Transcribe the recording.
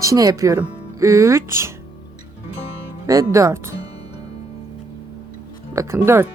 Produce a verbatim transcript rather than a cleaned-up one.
İçine yapıyorum. üç ve dört. Bakın dört.